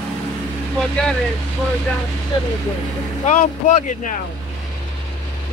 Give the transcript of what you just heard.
Plug that in, slow it down considerably. Unplug it now.